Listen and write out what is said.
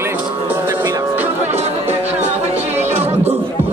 Inglés. Ponte pilas.